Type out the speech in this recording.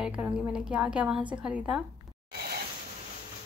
करूँगी मैंने क्या क्या वहाँ से ख़रीदा।